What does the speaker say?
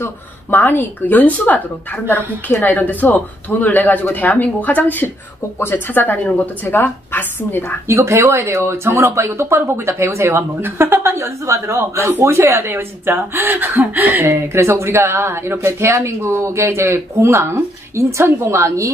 많이 그 연수받으러 다른 나라 국회나 이런 데서 돈을 내가지고 대한민국 화장실 곳곳에 찾아다니는 것도 제가 봤습니다. 이거 배워야 돼요. 정은 오빠 이거 똑바로 보고 있다 배우세요 한번. 연수받으러 오셔야 돼요 진짜. 네, 그래서 우리가 이렇게 대한민국의 이제 공항, 인천공항이.